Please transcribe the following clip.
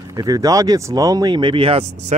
If your dog gets lonely, maybe he has